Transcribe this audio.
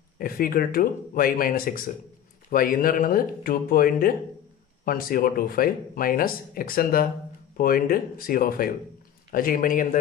F equal to Y minus X. Y എന്ന് പറയുന്നത് 2.1025 minus X എന്താ? 0.05. അത് ചെയ്യുമ്പോൾ എനിക്ക് എന്താ?